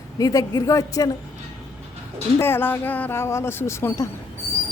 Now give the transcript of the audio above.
నీ దగ్గరగా వచ్చాను. ఇంకా ఎలాగా రావాలో చూసుకుంటాను.